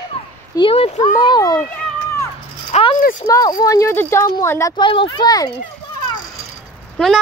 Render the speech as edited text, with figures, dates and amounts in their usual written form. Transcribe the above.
You and Small. I'm the smart one, you're the dumb one. That's why we're friends. We're not.